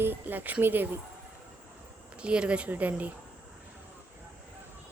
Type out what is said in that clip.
లక్ష్మీదేవి క్లియర్గా చూడండి.